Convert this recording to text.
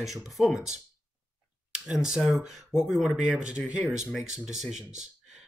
Performance. And so what we want to be able to do here is make some decisions.